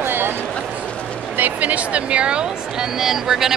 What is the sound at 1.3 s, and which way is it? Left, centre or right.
Speech, right.